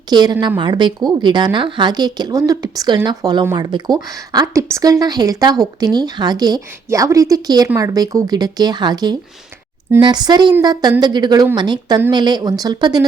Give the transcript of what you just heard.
ಕೇರನ್ನು ಮಾಡಬೇಕು ಗಿಡನ, ಹಾಗೆ ಕೆಲವೊಂದು ಟಿಪ್ಸ್ಗಳನ್ನ ಫಾಲೋ ಮಾಡಬೇಕು. ಆ ಟಿಪ್ಸ್ಗಳನ್ನ ಹೇಳ್ತಾ ಹೋಗ್ತೀನಿ. ಹಾಗೆ ಯಾವ ರೀತಿ ಕೇರ್ ಮಾಡಬೇಕು ಗಿಡಕ್ಕೆ, ಹಾಗೆ ನರ್ಸರಿಯಿಂದ ತಂದ ಗಿಡಗಳು ಮನೆಗೆ ತಂದ ಮೇಲೆ ಒಂದು ಸ್ವಲ್ಪ ದಿನ.